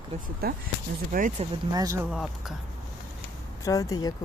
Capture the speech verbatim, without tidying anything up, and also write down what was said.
Красота називається ведмежа лапка. Правда, як.